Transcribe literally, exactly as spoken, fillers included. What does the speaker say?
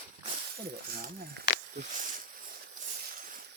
Boleh buat pengalaman.